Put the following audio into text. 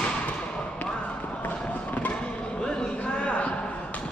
不是你开啊。